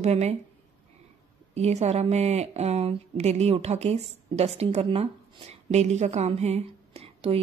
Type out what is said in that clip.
सुबह में ये सारा मैं डेली उठा के डस्टिंग करना डेली का काम है। तो।